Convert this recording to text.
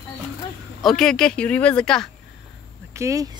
Okay, you reverse the car. Okay.